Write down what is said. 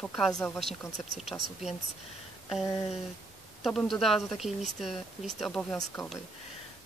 Pokazał właśnie koncepcję czasu, więc to bym dodała do takiej listy obowiązkowej.